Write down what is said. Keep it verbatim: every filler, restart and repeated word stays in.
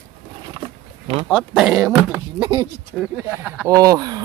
Ở tè mà chỉ nên chứ. Ô.